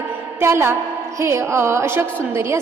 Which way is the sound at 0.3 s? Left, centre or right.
Right.